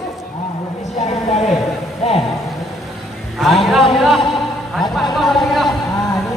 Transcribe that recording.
Malaysia kita ni. Kira, kira. Cepat, cepat, kira. Ni.